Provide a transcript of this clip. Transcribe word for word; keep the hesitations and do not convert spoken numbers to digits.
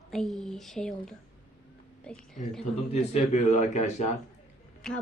Ay şey oldu. Bekle. Evet, tadım testi yapıyoruz arkadaşlar.